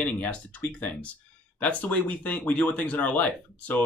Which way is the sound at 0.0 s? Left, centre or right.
Centre.